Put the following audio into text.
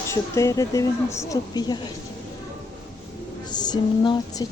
4,95, 17.